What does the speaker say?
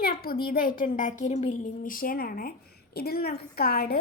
ഞാൻ പുതിയതായിട്ട് ഉണ്ടാക്കിയൊരു ബില്ലിംഗ് മെഷീനാണ്. ഇതിൽ നമുക്ക് കാർഡ്